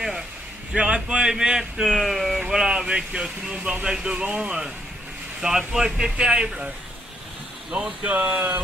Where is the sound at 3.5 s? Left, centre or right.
Right.